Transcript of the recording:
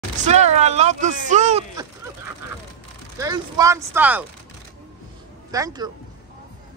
Sarah, I love the suit. James Bond style. Thank you.